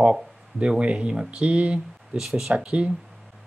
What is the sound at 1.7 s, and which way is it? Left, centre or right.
Speech, centre.